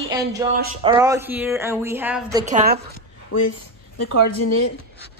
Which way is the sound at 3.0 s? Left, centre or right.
Left.